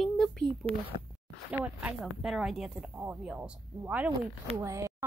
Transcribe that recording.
The people. You know what? I have a better idea than all of y'all's. Why don't we play?